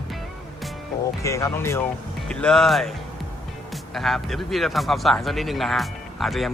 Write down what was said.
โอเคครับน้องนิวปิดเลย นะครับ เดี๋ยวพี่ๆจะทำความสะอาดสักนิดนึงนะฮะอาจจะยัง